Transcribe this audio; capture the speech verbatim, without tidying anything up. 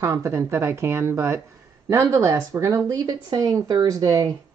Confident that I can, but nonetheless, we're gonna leave it saying Thursday.